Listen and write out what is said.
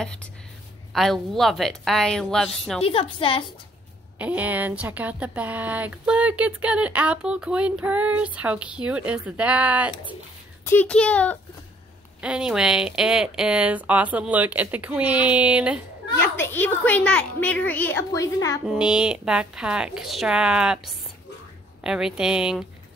I love it. I love Snow. She's obsessed. And check out the bag. Look, it's got an apple coin purse. How cute is that? Too cute. Anyway, it is awesome. Look at the queen. Yep, the evil queen that made her eat a poison apple. Neat backpack straps, everything.